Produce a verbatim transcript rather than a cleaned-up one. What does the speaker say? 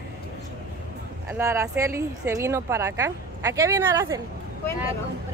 La Araceli se vino para acá. ¿A qué viene Araceli? Cuéntanos.